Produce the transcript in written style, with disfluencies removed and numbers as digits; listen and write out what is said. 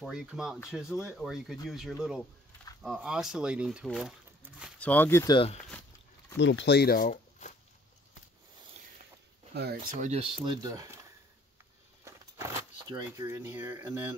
Or you come out and chisel it, or you could use your little oscillating tool. So I'll get the little plate out. All right, so I just slid the striker in here, and then